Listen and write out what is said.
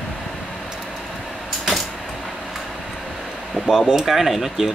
Một bộ 4 cái này nó chịu.